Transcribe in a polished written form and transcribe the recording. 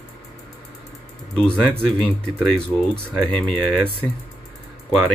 223 volts RMS, 40.